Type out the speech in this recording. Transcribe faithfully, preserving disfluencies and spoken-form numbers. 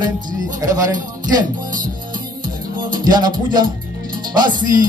Reverend Ken ndiye anakuja basi.